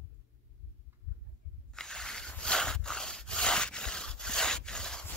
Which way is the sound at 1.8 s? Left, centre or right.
Centre.